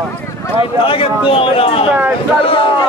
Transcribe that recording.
Dai che buona!